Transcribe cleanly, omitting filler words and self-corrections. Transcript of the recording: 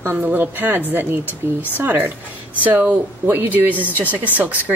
the little pads that need to be soldered. So what you do is, this is just like a silk screen.